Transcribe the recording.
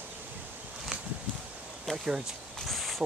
Backyard's full.